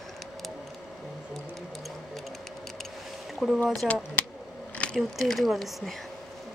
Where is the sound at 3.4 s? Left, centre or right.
Centre.